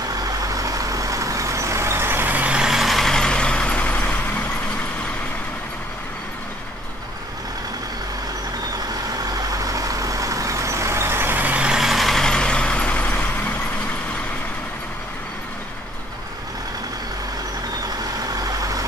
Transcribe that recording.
(no speech)